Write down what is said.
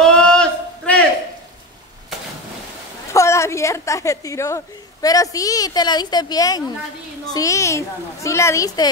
2, 3. Toda abierta se tiró. Pero sí, te la diste bien. Sí, sí la diste.